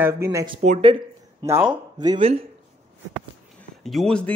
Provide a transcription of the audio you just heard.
Have been exported. Now we will use